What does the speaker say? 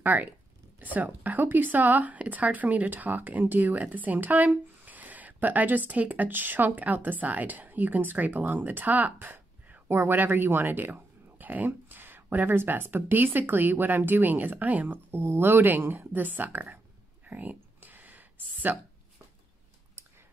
All right, so I hope you saw it's hard for me to talk and do at the same time, but I just take a chunk out the side. You can scrape along the top or whatever you want to do, okay? Whatever's best. But basically what I'm doing is I am loading this sucker, all right? So